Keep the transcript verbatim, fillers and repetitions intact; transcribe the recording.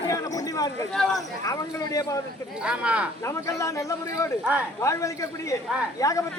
புண்ணியவான்கள் அவங்களுடைய பாதத்திற்கு ஆமா. நமக்கெல்லாம் நல்ல முறையோடு வாழ்வளிக்கக்கூடிய ஏகபத்தி.